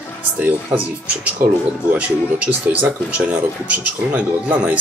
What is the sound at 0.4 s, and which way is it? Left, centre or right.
Speech, right.